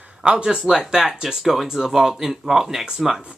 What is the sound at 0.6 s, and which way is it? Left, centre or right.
Speech, centre.